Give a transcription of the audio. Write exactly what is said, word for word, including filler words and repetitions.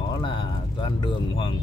Đó là con đường Hoàng.